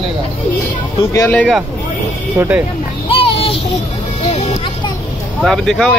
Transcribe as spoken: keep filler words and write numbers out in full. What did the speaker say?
तू क्या लेगा छोटे? तो आप दिखाओ।